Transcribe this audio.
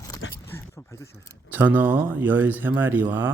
손 발 조심해. 전어 13마리와.